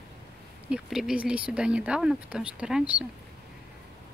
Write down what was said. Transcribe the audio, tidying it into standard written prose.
Их привезли сюда недавно, потому что раньше